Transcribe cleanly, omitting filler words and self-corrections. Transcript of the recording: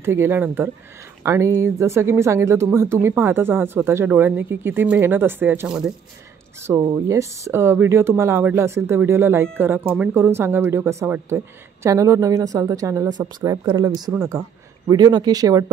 इथे गेल्यानंतर. आणि जसं की मी सांगितलं, तुम्ही पाहतच आहात स्वतःच्या डोळ्यांनी की किती मेहनत असते याच्यामध्ये. So yes, video तुम्हाला आवडला असेल तर व्हिडिओला लाईक करा, कॉमेंट करून सांगा व्हिडिओ कसा वाटतोय. चॅनलवर नवीन असाल तर चॅनलला सबस्क्राईब करायला विसरू नका. व्हिडिओ नक्की शेवट.